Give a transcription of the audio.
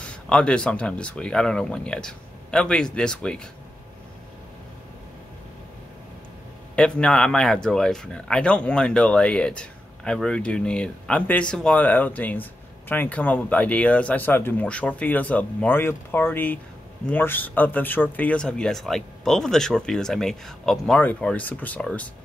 I'll do it sometime this week. I don't know when yet. It'll be this week. If not, I might have to delay for now. I don't want to delay it. I really do need it. I'm busy with a lot of other things. Trying to come up with ideas. I still have to do more short videos of Mario Party. More of the short videos. Have you guys like both of the short videos I made of Mario Party Superstars?